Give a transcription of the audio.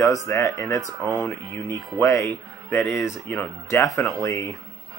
Does that in its own unique way that is, you know, definitely